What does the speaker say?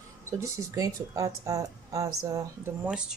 So this is going to act as the moisture.